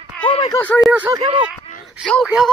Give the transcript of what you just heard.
Oh my gosh, right here, so careful! So careful!